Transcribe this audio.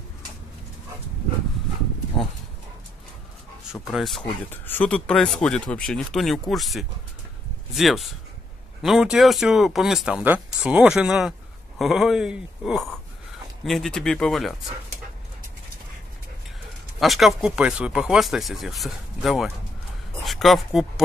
О, что происходит? Что тут происходит вообще? Никто не в курсе. Зевс, ну у тебя все по местам, да? Сложено. Ой, ух, негде тебе и поваляться. А шкаф-купе свой похвастайся, Зевс. Давай. Шкаф-купе.